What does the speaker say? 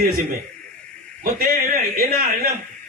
છે મેં. તે એના.